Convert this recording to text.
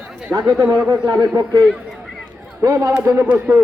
জাগ্রত মহানগর ক্লাবের পক্ষে থ্রো মারার জন্য প্রস্তুত।